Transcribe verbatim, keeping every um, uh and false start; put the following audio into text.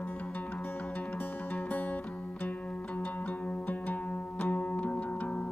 (no speech)